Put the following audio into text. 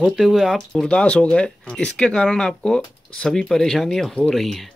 होते हुए आप सूरदास हो गए, इसके कारण आपको सभी परेशानियां हो रही हैं।